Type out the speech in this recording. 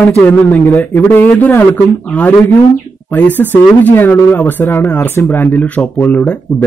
ചെയ്യുന്നുണ്ടെങ്കിൽ ഇവിടെ ഏതൊരാൾക്കും ആരോഗ്യവും പൈസ സേവ് ചെയ്യാനുള്ള ഒരു അവസരമാണ് RCM ബ്രാൻഡിലെ ഷോപ്പുകളിലൂടെ.